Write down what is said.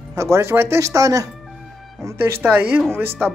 Agora a gente vai testar, né? Vamos testar aí, vamos ver se tá